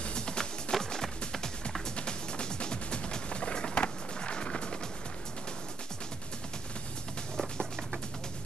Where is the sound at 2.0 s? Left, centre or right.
Left.